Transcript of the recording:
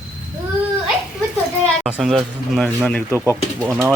સંગ તો કોક બનાવે.